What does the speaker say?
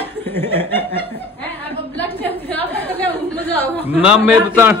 हैं, अब लाठी आप तो ले, मजा आओ। ना, मैं बता।